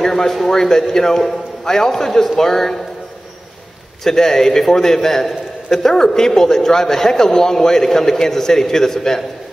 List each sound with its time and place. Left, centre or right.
0.0 s a sound: centre
0.5 s a man's voice: centre
4.0 s a man's voice: centre